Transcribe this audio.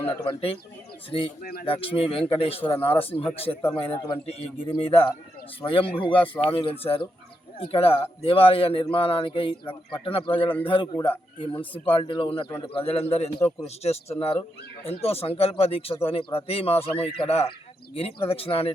ఉన్నటువంటి శ్రీ లక్ష్మీ వెంకటేశ్వర నారసింహ క్షేత్రమైనటువంటి ఈ గిరి మీద స్వయంభూగా స్వామి వెలిశారు. ఇక్కడ దేవాలయ నిర్మాణానికై పట్టణ ప్రజలందరూ కూడా, ఈ మున్సిపాలిటీలో ఉన్నటువంటి ప్రజలందరూ ఎంతో కృషి చేస్తున్నారు. ఎంతో సంకల్ప దీక్షతోని ప్రతి మాసము ఇక్కడ గిరి ప్రదక్షిణ.